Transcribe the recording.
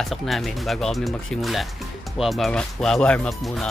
Pasok namin bago kami magsimula, warm up muna.